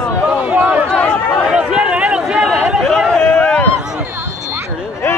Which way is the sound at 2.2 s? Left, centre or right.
Centre.